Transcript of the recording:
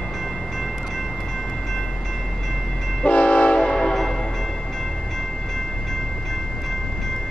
(no speech)